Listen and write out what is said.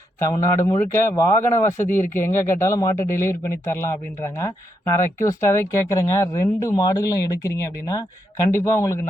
தமிழ்நாடு முழுக்க வாகன வசதி இருக்குது, எங்கே கேட்டாலும் மாட்டை டெலிவரி பண்ணி தரலாம் அப்படின்றாங்க. நான் ரெக்வஸ்ட்டாகவே கேட்குறேங்க, ரெண்டு மாடுகளும் எடுக்கிறீங்க அப்படின்னா கண்டிப்பாக உங்களுக்கு.